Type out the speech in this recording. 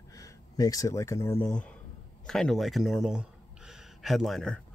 Makes it like a normal, kind of like a normal headliner.